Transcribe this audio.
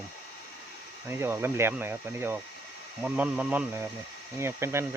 อันนี้จะออกแหลมๆหน่อยครับอันนี้จะออก ม่อนๆม่อนๆนะครับนี่เป็น